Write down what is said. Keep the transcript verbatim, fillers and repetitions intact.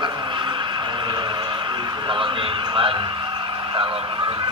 Kalau di Mas, kalau menurut